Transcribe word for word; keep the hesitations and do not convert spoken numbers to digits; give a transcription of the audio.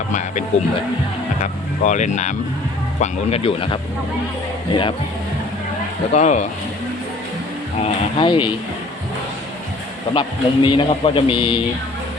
มาเป็นกลุ่มเลยนะครับ ก็เล่นน้ำฝั่งนู้นกันอยู่นะครับ นี่นะครับ แล้วก็ อ่าให้ สำหรับมุมนี้นะครับก็จะมี